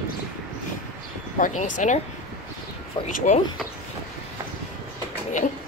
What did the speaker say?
Parking center for each wheel. Again.